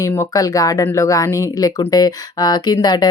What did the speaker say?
మొక్కలు గార్డెన్లో కానీ లేకుంటే కింద.